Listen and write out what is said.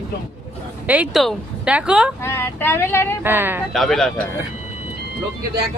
এই তো দেখো। হ্যাঁ, ট্রাভেলারের। হ্যাঁ। ট্রাভেলার, হ্যাঁ। লোককে দেখা।